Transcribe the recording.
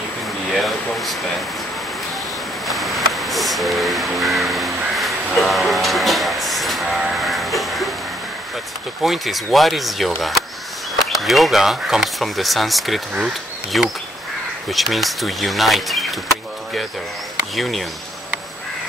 Keeping the elbows bent. But the point is, what is yoga? Yoga comes from the Sanskrit root yug, which means to unite, to bring together, union.